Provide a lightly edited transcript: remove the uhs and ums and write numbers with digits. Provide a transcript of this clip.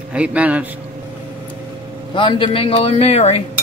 8 minutes. Time to mingle and marry.